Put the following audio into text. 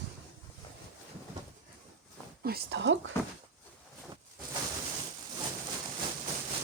Ось так.